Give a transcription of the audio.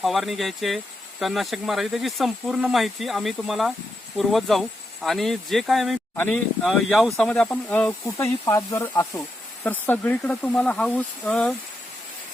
फवारणी घ्यायचे, तणनाशक मारायचे, त्याची संपूर्ण माहिती आम्ही तुम्हाला पुरवत जाऊ. आणि जे काय आम्ही आणि या ऊसामध्ये आपण कुठंही पात जर असो तर सगळीकडे तुम्हाला हा ऊस.